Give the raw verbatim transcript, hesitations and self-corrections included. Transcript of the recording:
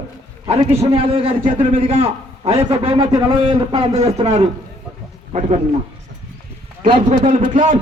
హరికృష్ణ యాదవ్ గారి చేతుల మీదుగా ఆ యొక్క బహుమతి నలభై వేల రూపాయలు అందజేస్తున్నారు. పట్టుకోండి. క్లాప్స్ కొట్టాలి, క్లాప్.